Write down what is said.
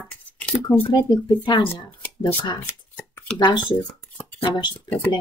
i konkretnych pytaniach do kart waszych, na Waszych problemach.